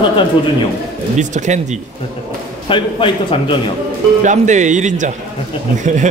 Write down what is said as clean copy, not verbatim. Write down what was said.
사탄 조준용, 미스터 캔디, 탈북 파이터 장정혁, 뺨대회 1인자.